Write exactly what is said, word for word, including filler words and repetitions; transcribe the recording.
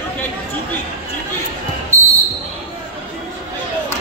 Okay, two feet, two feet.